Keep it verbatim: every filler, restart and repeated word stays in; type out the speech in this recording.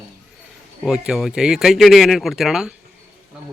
Okay okay ಈ ಕೈ ತಿಂಡಿ ಏನೇನು ಕೊಡ್ತೀರಣ್ಣ?